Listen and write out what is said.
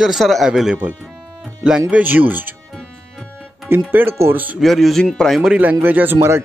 Are available. Language used. In paid course, we are using primary language as Marathi.